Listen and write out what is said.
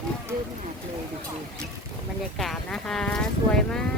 เยอะมากเลยเด็ก บรรยากาศนะคะ สวยมา